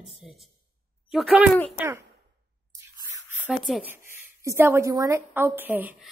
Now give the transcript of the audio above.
That's it. You're coming with me. That's it. Is that what you wanted? Okay.